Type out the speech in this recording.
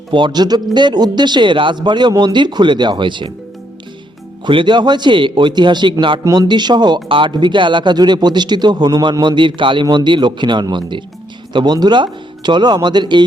পর্যটকদের উদ্দেশ্যে রাজবাড়ি ও মন্দির খুলে দেওয়া হয়েছে। খুলে দেওয়া হয়েছে ঐতিহাসিক নাট মন্দির সহ 8 বিঘা এলাকা জুড়ে প্রতিষ্ঠিত হনুমান মন্দির, কালী মন্দির, লক্ষ্মীনারায়ণ মন্দির। তো বন্ধুরা, চলো আমাদের এই